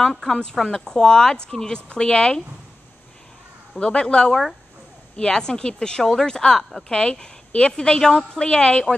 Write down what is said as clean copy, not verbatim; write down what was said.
Jump comes from the quads. Can you just plie? A little bit lower. Yes, and keep the shoulders up, okay? If they don't plie or